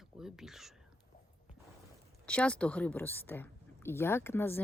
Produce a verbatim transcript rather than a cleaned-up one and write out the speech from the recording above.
Такою більшою. Часто гриб росте як на землі.